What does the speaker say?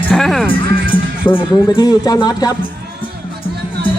สุ่มคืนไปที่เจ้าน็อตครับ